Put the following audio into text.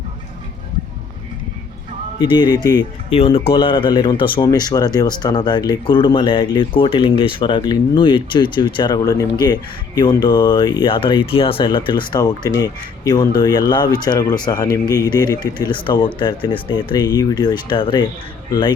ಇದೇ ರೀತಿ ಈ ಒಂದು ಕೋಲಾರದಲ್ಲಿರುವಂಥ ಸೋಮೇಶ್ವರ ದೇವಸ್ಥಾನದಾಗಲಿ, ಕುರುಡುಮಲೆ ಆಗಲಿ, ಕೋಟಿಲಿಂಗೇಶ್ವರ ಆಗಲಿ, ಇನ್ನೂ ಹೆಚ್ಚು ಹೆಚ್ಚು ವಿಚಾರಗಳು ನಿಮಗೆ ಈ ಒಂದು ಅದರ ಇತಿಹಾಸ ಎಲ್ಲ ತಿಳಿಸ್ತಾ ಹೋಗ್ತೀನಿ. ಈ ಒಂದು ಎಲ್ಲ ವಿಚಾರಗಳು ಸಹ ನಿಮಗೆ ಇದೇ ರೀತಿ ತಿಳಿಸ್ತಾ ಹೋಗ್ತಾ ಇರ್ತೀನಿ ಸ್ನೇಹಿತರೆ. ಈ ವಿಡಿಯೋ ಇಷ್ಟ ಆದರೆ ಲೈಕ್.